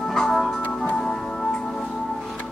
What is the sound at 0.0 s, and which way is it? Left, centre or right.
Music, centre.